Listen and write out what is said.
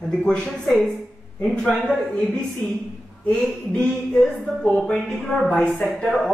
And the question says, in triangle ABC, AD is the perpendicular bisector